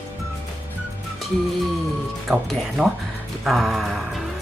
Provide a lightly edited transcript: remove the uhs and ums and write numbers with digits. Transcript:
ที่เก่าแก่เนาะ